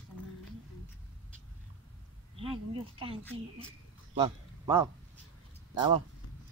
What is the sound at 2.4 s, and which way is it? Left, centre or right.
Speech, centre.